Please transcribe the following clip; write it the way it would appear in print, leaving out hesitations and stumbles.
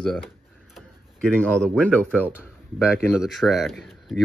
Getting all the window felt back into the track. You